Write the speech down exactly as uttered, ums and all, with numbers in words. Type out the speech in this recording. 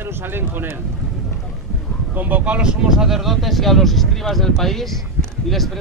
Jerusalén con él. Convocó a los sumos sacerdotes y a los escribas del país y les